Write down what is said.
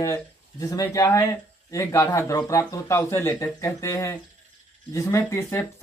है, जिसमें क्या है, एक गाढ़ा द्रव प्राप्त होता है, उसे लेटेक्स कहते हैं, जिसमें 30 से